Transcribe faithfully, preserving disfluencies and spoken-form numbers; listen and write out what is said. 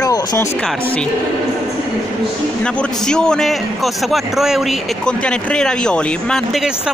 Però sono scarsi. Una porzione costa quattro euro e contiene tre ravioli. Ma di che stiamo?